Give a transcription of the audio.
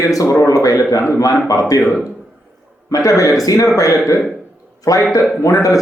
കുറവുള്ള പൈലറ്റാണ് വിമാനം പറത്തിയത്. മറ്റേ pilot, senior pilot, flight monitor.